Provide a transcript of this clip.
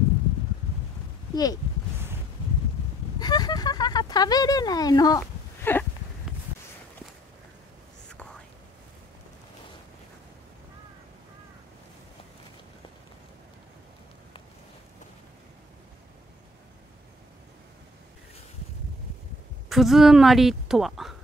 イエイ。食べれないの。すごい。プズマリとは。